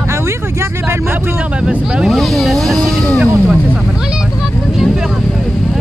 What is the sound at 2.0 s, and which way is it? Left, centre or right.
Vehicle, centre.